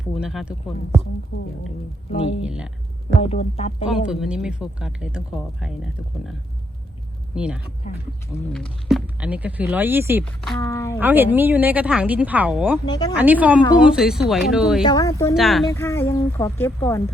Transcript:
พูนะคะ ทุกคน ชมพู เดี๋ยวดูนี่เห็นแล้ว รอยโดนตัดไป กล้องฝนวันนี้ไม่โฟกัสเลยต้องขออภัยนะทุกคนนะนี่นะ ค่ะ อันนี้ก็คือ120 ใช่ เอาเห็นมีอยู่ในกระถางดินเผา ในกระถาง อันนี้ฟอร์มพุ่มสวยๆเลย แต่ว่าตัวนี้ จ้ะ เนี่ยค่ะยังขอเก็บก่อน